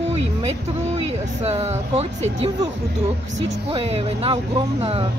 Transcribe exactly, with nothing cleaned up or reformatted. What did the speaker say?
И метро, и са, хората са един върху друг. Всичко е една огромна